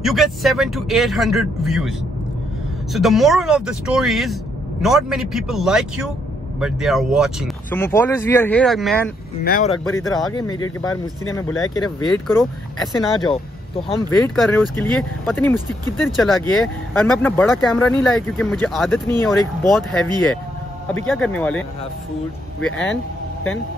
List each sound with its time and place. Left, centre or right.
0.0 s speech: centre
9.4 s speech: left
9.8 s speech: centre